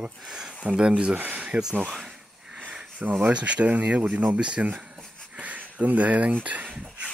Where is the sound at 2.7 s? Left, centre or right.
Right.